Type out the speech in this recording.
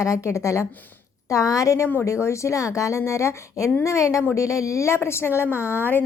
തയ്യാറാക്കിയെടുത്താലോ. താരനും മുടികൊഴിച്ചിലും അകാലനര എന്ന് വേണ്ട മുടിയിലെ എല്ലാ പ്രശ്നങ്ങളും മാറി.